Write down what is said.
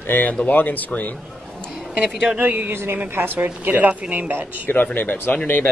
And the login screen. And if you don't know your username and password, get it off your name badge. Get it off your name badge. It's on your name badge.